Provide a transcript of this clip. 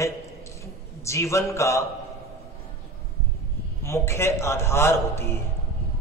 जीवन का मुख्य आधार होती है।